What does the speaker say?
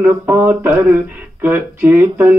पातर चेतन।